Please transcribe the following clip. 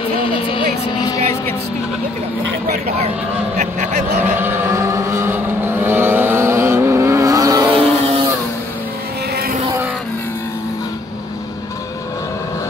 Tell them it's a race and these guys get stupid. Look at them. They're running hard. I love it.